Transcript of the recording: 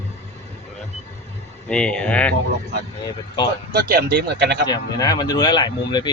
นี่นะ กล้องรอบคัน นี่เป็นกล้อง ก็แจ่มดีเหมือนกันนะครับ แจ่มเลยนะ มันจะดูได้หลายมุมเลยพี่